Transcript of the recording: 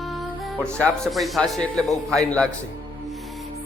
પણ સાફ સફાઈ થશે એટલે બહુ ફાઇન લાગશે.